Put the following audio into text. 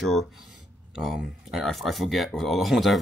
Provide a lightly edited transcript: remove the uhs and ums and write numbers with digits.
Sure. I forget all the ones I've